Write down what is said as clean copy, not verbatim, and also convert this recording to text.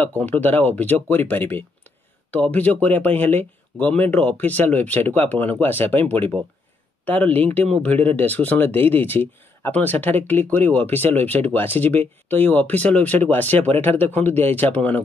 Computer ଦ୍ୱାରା ଅଭିଯୋଗ କରିପାରିବେ। ତ ଅଭିଯୋଗ କରିବା ପାଇଁ ହେଲେ ଗଭର୍ଣ୍ଣମେଣ୍ଟର ଅଫିସିଆଲ ୱେବସାଇଟ୍କୁ ଆପଣମାନଙ୍କୁ ଆସିବା ପାଇଁ ପଡ଼ିବ। ତାର ଲିଙ୍କଟି ମୁଁ ଭିଡ଼ିଓର ଡେସ୍କ୍ରିପସନ୍ରେ ଦେଇଦେଇଛି, ଆପଣ ସେଠାରେ କ୍ଲିକ୍ କରି ଅଫିସିଆଲ ୱେବସାଇଟ୍କୁ ଆସିଯିବେ। ତ ଏଇ ଅଫିସିଆଲ ୱେବସାଇଟ୍କୁ ଆସିବା ପରେ ଏଠାରେ ଦେଖନ୍ତୁ, ଦିଆଯାଇଛି ଆପଣମାନଙ୍କୁ।